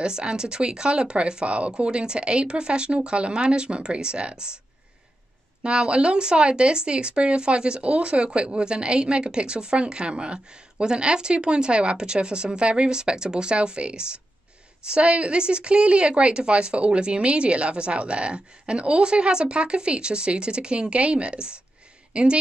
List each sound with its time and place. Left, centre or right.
0.0 s speech: right
5.6 s speech: right